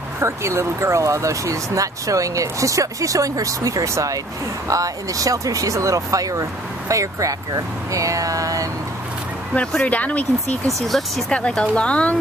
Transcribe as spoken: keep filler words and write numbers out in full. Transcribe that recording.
Perky little girl, although she's not showing it. She's, show, she's showing her sweeter side. Uh, in the shelter, she's a little fire firecracker. And you want to put her down and we can see, because she looks, she's got like a long